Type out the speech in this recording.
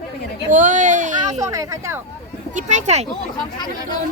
โอ้ย เอาส่งให้เขาเจ้า ที่ไปใส่